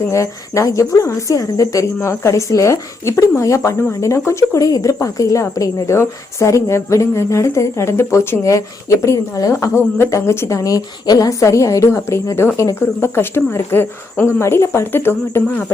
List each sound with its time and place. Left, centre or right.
0.1 s speech: left
8.4 s speech: left
11.3 s speech: left